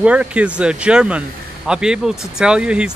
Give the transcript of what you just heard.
Work is German. I'll be able to tell you he's